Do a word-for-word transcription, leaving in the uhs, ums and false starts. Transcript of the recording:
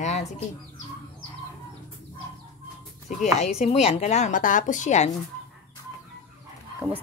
Yan, sige. Sige, ayusin mo yan. Kailangan matapos yan. Kamusta?